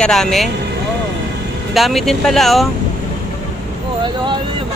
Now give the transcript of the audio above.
Karami? Oo. Ang dami din pala, oh. Oh, halo-halo yun.